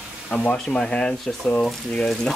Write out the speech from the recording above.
I'm washing my hands just so you guys know.